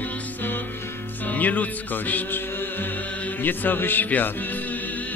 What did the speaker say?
Nie ludzkość, nie cały świat.